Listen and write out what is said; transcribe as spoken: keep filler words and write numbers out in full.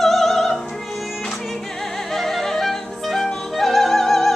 Pretty elves.